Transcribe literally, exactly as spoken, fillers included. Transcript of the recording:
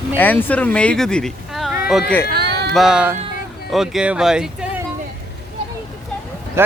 Answer മെഴുകുതിരി. Okay, bye. Okay, bye.